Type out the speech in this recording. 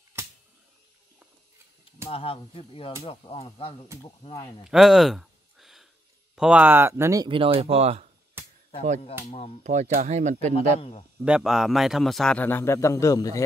ມາຫາຈຸດເອເລືອກອອກກັນອີບຸກງ່າຍນະ. ເພາະວ່ານັ້ນນີ້ພີ່ນ້ອງເອີຍ ເພາະວ່າ ພໍຈະໃຫ້ມັນເປັນແບບໄມ້ທຳມະຊາດຫັ້ນນະ ແບບດັ້ງເດີມແທ